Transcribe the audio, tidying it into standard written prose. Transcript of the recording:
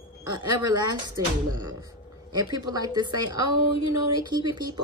An everlasting love. And people like to say, oh, you know, they keeping people.